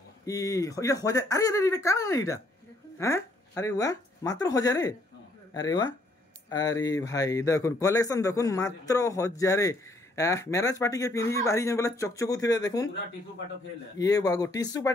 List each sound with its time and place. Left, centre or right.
0.2 s speech: centre
13.9 s speech: centre